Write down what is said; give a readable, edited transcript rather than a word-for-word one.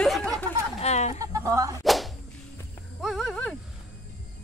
Oi, oi, oi.